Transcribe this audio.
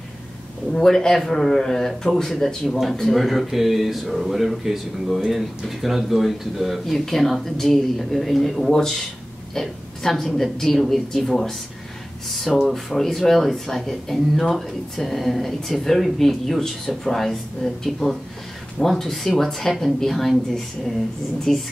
Whatever process that you want. Like a murder case or whatever case you can go in, but you cannot go into the... You cannot deal, watch something that deal with divorce. So for Israel, it's like a, no, it's a very big, huge surprise that people want to see what's happened behind this.